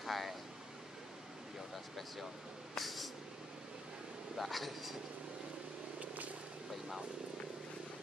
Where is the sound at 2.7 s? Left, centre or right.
Centre.